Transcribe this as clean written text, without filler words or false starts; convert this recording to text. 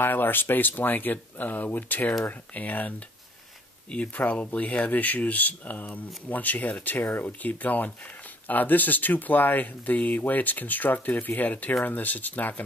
Mylar space blanket would tear, and you'd probably have issues. Once you had a tear, it would keep going. This is 2-ply. The way it's constructed, if you had a tear in this, it's not going